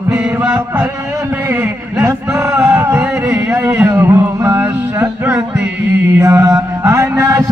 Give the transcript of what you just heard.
وقلبي لست أدري أيهما الشد أنا.